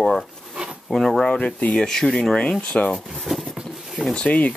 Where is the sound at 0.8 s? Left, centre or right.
Centre.